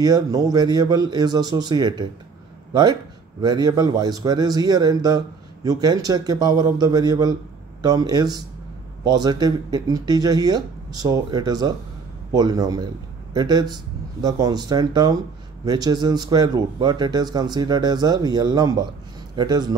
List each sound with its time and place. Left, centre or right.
0.0 s a man's voice: centre